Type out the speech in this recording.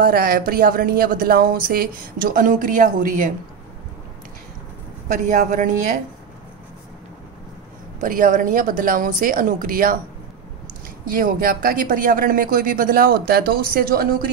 रहा है, पर्यावरणीय बदलावों से जो अनुक्रिया हो रही है, पर्यावरणीय बदलावों से अनुक्रिया, ये हो गया आपका कि पर्यावरण में कोई भी बदलाव होता है तो उससे जो अनुक्रिया।